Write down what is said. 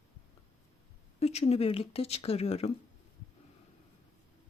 Üçünü birlikte çıkarıyorum.